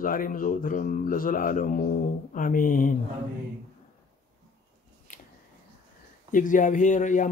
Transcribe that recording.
ዛሬም ዘውትርም ለዘላለሙ አሜን። የእግዚአብሔር።